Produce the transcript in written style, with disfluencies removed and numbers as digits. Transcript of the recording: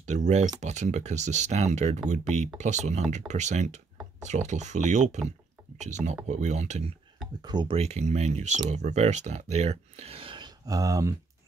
The rev button, because the standard would be plus 100% throttle fully open, which is not what we want in the Probraking menu. So I've reversed that there.